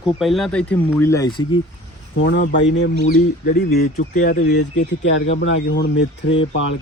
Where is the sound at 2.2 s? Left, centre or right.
Left.